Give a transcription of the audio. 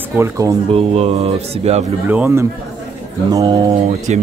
Сколько он был в себя влюбленным, но тем